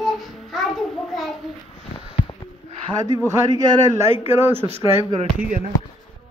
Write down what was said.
हादी बुखारी। हादी बुखारी कह रहा है लाइक करो, सब्सक्राइब करो, ठीक है ना।